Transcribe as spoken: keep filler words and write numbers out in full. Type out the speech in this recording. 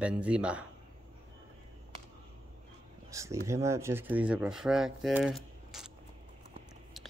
Benzema. Let's leave him up just because he's a refractor.